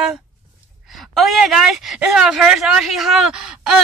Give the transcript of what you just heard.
Oh yeah, guys, this is our first Archie haul.